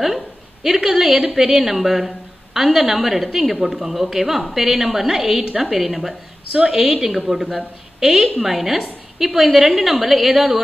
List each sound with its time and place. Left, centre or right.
0.8 s a woman's voice: centre
6.6 s a woman's voice: centre